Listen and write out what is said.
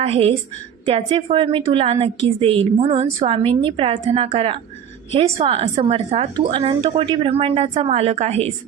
आहेस त्याचे फळ मी तुला नक्कीच देईल. म्हणून स्वामींनी प्रार्थना करा. हे समर्था, तू अनंतकोटी ब्रह्मांडाचा मालक आहेस.